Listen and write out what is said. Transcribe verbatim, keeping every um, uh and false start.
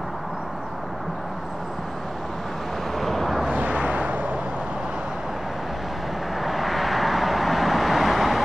(no speech)